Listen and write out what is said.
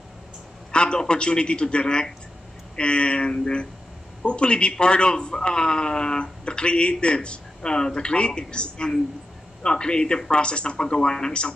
Have the opportunity to direct and hopefully be part of the creatives and creative process ng paggawa ng isang